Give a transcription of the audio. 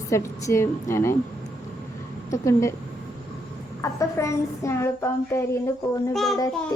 അടിച്ച് അങ്ങനെ ഇതൊക്കെ ഉണ്ട്. അപ്പോൾ ഫ്രണ്ട്സ്, ഞങ്ങളിപ്പം പെരീന്ന് പോകുന്നു. ഇവിടെ എത്തി.